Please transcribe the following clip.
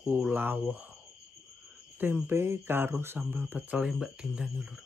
Lawuh tempe karo sambal pecel Mbak Dinda, Lur.